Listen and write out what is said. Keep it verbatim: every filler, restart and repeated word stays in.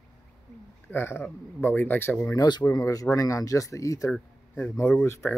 Uh, but we, like I said, when we noticed when it was running on just the ether, the motor was fairly